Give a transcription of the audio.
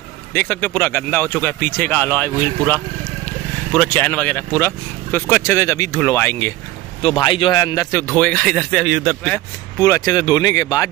देख सकते हो पूरा गंदा हो चुका है, पीछे का अलॉय व्हील पूरा चैन वगैरह पूरा। तो उसको अच्छे से अभी धुलवाएंगे। तो भाई जो है अंदर से धोएगा, इधर से अभी उधर पे पूरा अच्छे से धोने के बाद।